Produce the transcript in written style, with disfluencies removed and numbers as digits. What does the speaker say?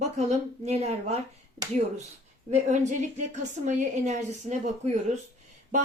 Bakalım neler var diyoruz. Ve öncelikle Kasım ayı enerjisine bakıyoruz.